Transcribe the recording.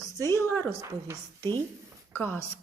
Сила розповісти казку.